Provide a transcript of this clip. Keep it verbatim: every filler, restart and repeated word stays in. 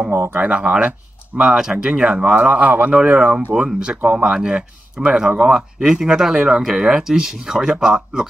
我解答下呢？咁啊，曾經有人話啦，啊，揾到呢兩本唔識光漫嘅，咁啊又同我講話，咦，點解得呢兩期嘅？之前嗰一百六